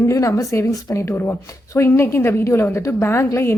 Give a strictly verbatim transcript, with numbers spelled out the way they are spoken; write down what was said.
நம்ம சேவிங்ஸ் பண்ணிட்டு வருவோம். ஸோ இன்றைக்கி இந்த வீடியோவில் வந்துட்டு பேங்க்கில்.